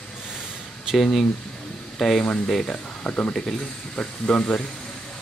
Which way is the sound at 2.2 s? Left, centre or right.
Left.